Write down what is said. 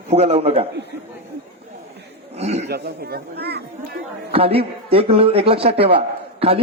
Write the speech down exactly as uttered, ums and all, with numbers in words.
फुगा लावू नका. खाली एक एक लक्षात ठेवा, खाली.